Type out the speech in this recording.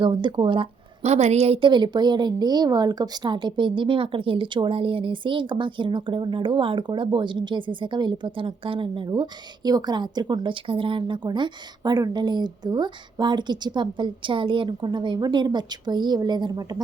ఉంది కూర. మా మనీ అయితే వెళ్ళిపోయాడండి. World cup start అయిపోయింది, మేము అక్కడికి వెళ్ళి చూడాలి అనేసి. ఇంకా మా కిరణ్ ఒక్కడే ఉన్నాడు. వాడు కూడా భోజనం చేసేసాక వెళ్ళిపోతాను అక్క అని అన్నాడు. ఈ ఒక రాత్రికి ఉండొచ్చు కదరా అన్నా కూడా వాడు ఉండలేదు. వాడికి ఇచ్చి పంపించాలి అనుకున్నవేమో నేను మర్చిపోయి ఇవ్వలేదనమాట.